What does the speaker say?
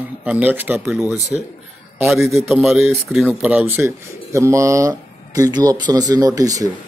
આ નેક્સ્ટ આપેલું હશે. આ રીતે તમારે સ્ક્રીન ઉપર આવશે. એમાં ત્રીજું ઓપ્શન હશે નોટિસ.